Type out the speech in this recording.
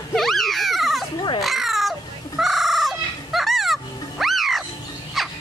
Swore at us.